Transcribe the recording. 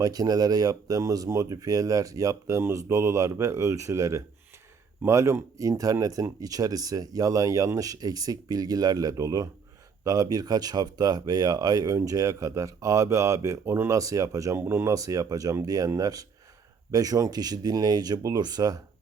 Makinelere yaptığımız modifiyeler, yaptığımız dolular ve ölçüleri. Malum internetin içerisi yalan yanlış eksik bilgilerle dolu. Daha birkaç hafta veya ay önceye kadar abi abi onu nasıl yapacağım, bunu nasıl yapacağım diyenler 5-10 kişi dinleyici bulursa